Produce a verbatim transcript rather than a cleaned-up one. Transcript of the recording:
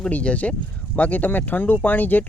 ઓગળી જશે. બાકી તમે ઠંડુ પાણી જેટલું.